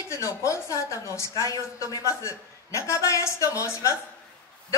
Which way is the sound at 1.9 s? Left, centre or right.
Left.